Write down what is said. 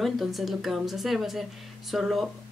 Entonces lo que vamos a hacer va a ser solo